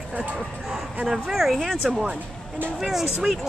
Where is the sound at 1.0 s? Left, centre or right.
Centre.